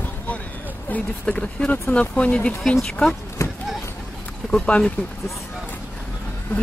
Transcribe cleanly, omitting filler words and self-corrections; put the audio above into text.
Люди фотографируются на фоне дельфинчика. Такой памятник здесь.